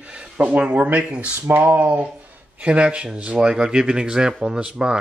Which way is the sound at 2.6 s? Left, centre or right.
Right.